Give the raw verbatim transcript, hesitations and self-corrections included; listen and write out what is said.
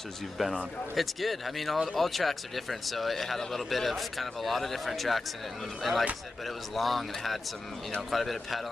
You've been on? It's good. I mean, all, all tracks are different, so it had a little bit of kind of a lot of different tracks in it, and, and like I said, but it was long and it had some, you know, quite a bit of pedaling.